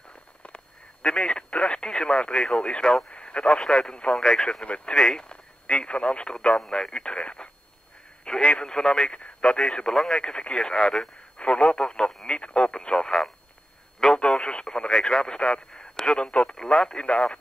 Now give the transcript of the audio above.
De meest drastische maatregel is wel het afsluiten van Rijksweg nummer 2, die van Amsterdam naar Utrecht. Zo even vernam ik dat deze belangrijke verkeersader voorlopig nog niet open zal gaan. Bulldozers van de Rijkswaterstaat zullen tot laat in de avond.